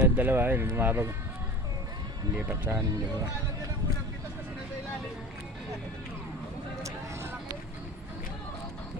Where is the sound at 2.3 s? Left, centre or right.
Right.